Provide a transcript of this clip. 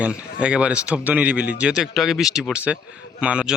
একেবারে স্তব্ধ নিরিবিলি, যেহেতু একটু আগে বৃষ্টি পড়ছে, মানুষজন।